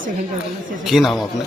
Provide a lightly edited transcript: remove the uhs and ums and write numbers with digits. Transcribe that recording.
কি নাম আপনার?